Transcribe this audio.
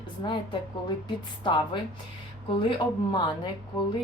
Знаєте, коли підстави, коли обмани, коли.